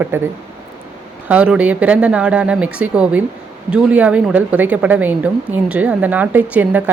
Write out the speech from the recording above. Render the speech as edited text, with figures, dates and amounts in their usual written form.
அவருடைய பிறந்த நாடான மெக்சிகோவில் ஜூலியாவின் உடல் புதைக்கப்பட வேண்டும் என்று அந்த நாட்டைச் சேர்ந்த.